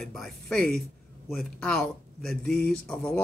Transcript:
By faith without the deeds of the law.